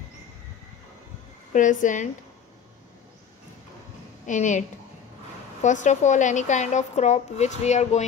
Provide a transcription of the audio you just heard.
present in it. First of all, any kind of crop which we are going